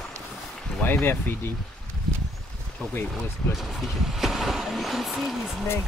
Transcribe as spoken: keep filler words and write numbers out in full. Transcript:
So while they are feeding, Tokwe always close to feed. And you can see his leg.